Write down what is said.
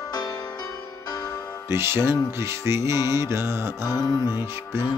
Dich endlich wieder an mich binden.